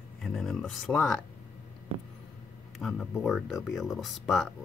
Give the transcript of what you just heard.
And then in the slot on the board, there'll be a little spot.